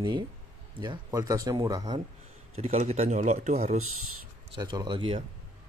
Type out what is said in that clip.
Ini ya, kualitasnya murahan. Jadi kalau kita nyolok itu harus, saya colok lagi ya.